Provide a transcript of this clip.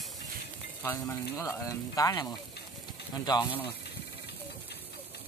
Thôi mình có loại cá này mọi người, hình tròn nha mọi người.